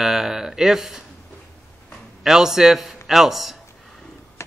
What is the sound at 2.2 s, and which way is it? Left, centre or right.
A man's voice, centre.